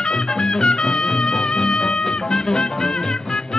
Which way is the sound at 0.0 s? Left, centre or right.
Left.